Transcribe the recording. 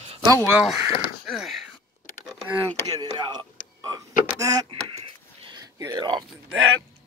Oh well. I'll get it out of that. Get it off of that.